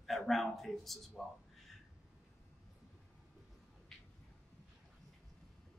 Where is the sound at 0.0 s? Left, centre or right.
Centre.